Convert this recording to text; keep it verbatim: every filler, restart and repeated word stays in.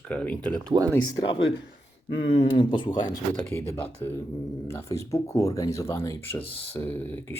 Intelektualnej strawy. Mm, Posłuchałem sobie takiej debaty na Facebooku organizowanej przez y, jakiś